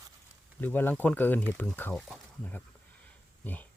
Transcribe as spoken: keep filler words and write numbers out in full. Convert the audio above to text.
หรือว่าลังคนก็เอิ้นเห็ดผึ่งเขานะครับ นี่